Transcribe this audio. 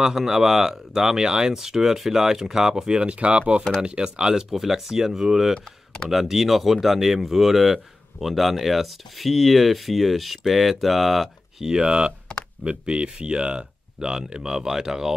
Machen, aber Dame E1 stört vielleicht und Karpov wäre nicht Karpov, wenn er nicht erst alles prophylaxieren würde und dann die noch runternehmen würde und dann erst viel, viel später hier mit B4 dann immer weiter rauf.